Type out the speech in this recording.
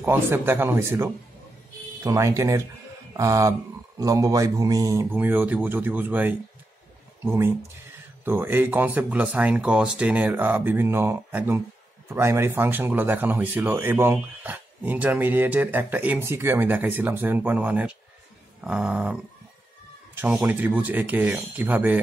Concept দেখানো হয়েছিল। তো 9-10-এর লম্ব বাই ভূমি, ভূমি বাই অতিভুজ, অতিভুজ বাই ভূমি, তো এই কনসেপ্টগুলো সাইন, কস, টেনের বিভিন্ন একদম প্রাইমারি ফাংশনগুলো দেখানো হয়েছিল। এবং ইন্টারমিডিয়েটের একটা এমসিকিউ আমি দেখাইছিলাম 7.1-এর সমকোণী ত্রিভুজ একে কিভাবে।